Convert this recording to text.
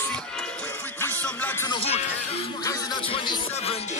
We some lads in the hood, raising at 27.